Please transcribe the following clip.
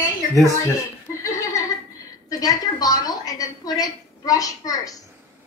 You're Yes. So get your bottle and then put it brush first.